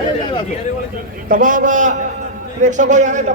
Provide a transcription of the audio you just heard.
તમામ પ્રેક્ષકો.